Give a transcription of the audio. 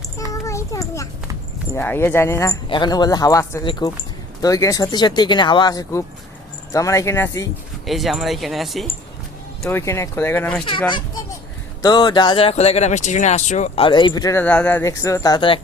ইয়ে জানি না, এখনো বললে হাওয়া আসতেছে খুব। তো ওইখানে সত্যি সত্যি এখানে হাওয়া আসে খুব। তো আমরা এখানে আসি, এই যে আমরা এখানে আসি। তো ওইখানে খোদাইগ্রাম স্টেশন। তো যারা যারা খোদাইগ্রাম স্টেশনে আসছো আর এই ভিডিওটা যারা যারা দেখছো তারা তারা।